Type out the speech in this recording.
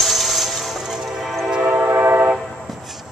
(no speech)